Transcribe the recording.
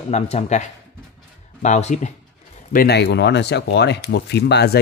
500k. Bao ship này. Bên này của nó là sẽ có này một phím 3 dây.